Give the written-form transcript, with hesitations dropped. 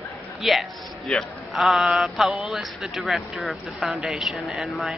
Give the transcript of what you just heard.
Yes. Yeah. Paul is the director of the foundation, and my